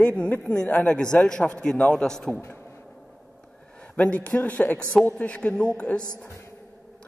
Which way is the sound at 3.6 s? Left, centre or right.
Left.